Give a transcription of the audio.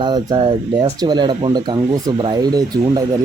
അല്ലാതെ വേസ്റ്റ് വല കിടപ്പുണ്ട്, കങ്കൂസ്, ബ്രൈഡ്, ചൂണ്ട, ഇതെല്ലാം.